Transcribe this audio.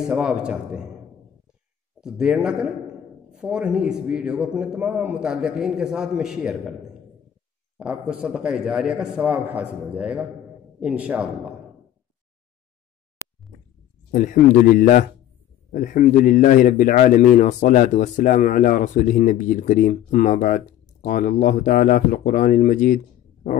सवाब चाहते हैं तो देर ना करें, फ़ौरन ही इस वीडियो को अपने तमाम मुताल्लिक़ीन के साथ में शेयर कर दें। आपको सदक़ा जारिया का सवाब हासिल हो जाएगा इंशाअल्लाह। अल्हम्दुलिल्लाह रब्बिल आलमीन वस्सलातु वस्सलामु अला रसूलिहिन नबिय्यिल करीम, अम्मा बाद। क़ाल अल्लाहु तआला फ़िल कुरानिल मजीद।